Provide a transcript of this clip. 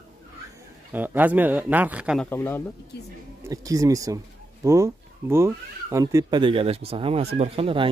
Razmer, narxi qanaqa bularni? 200 ming. 200 ming so'm. Bu mana tepadagi adashmasam hammasi bir xil rang.